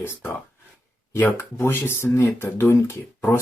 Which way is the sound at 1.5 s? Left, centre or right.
Left.